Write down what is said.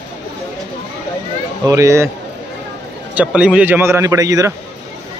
और ये चप्पल ही मुझे जमा करानी पड़ेगी इधर।